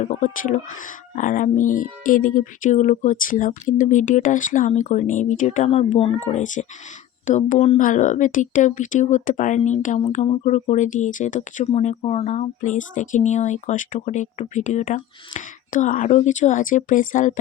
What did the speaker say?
করছিল আর আমি এদিকে ভিডিওগুলো করছিলাম, কিন্তু ভিডিওটা আসলে আমি করিনি, এই ভিডিওটা আমার বোন করেছে। তো বোন ভালোভাবে ঠিকঠাক ভিডিও করতে পারেনি, কেমন কেমন করে করে দিয়েছে। তো কিছু মনে করো না প্লিজ, দেখে নিও এই কষ্ট করে একটু ভিডিওটা। তো আরও কিছু আছে স্পেশাল।